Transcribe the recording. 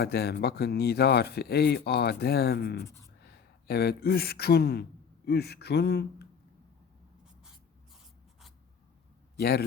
Adem. Bakın nida harfi. Ey Adem. Evet, üskün. Üskün.